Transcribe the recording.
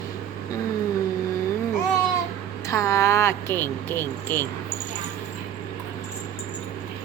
ค่ะ เก่งเก่งเก่ง